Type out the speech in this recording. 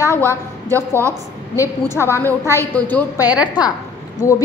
हुआ, जब फॉक्स ने पूंछ हवा में उठाई तो जो पैरट था वो भी।